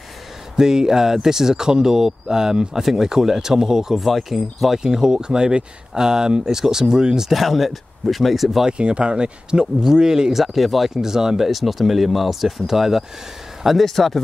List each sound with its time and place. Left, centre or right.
0.6 s speech: centre
4.0 s speech: centre
7.2 s speech: centre
8.6 s speech: right
10.4 s speech: centre
11.0 s speech: centre
13.8 s speech: centre